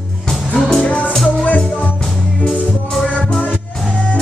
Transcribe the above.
To cast away your fears forever.